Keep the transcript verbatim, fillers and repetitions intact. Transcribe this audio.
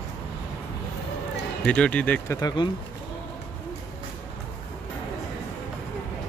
ভিডিওটি দেখতে থাকুন।